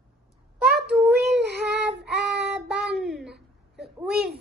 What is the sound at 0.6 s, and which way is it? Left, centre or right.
Child singing, right.